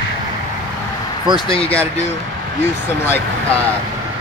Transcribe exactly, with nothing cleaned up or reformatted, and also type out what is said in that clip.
First thing you gotta do, use some like uh,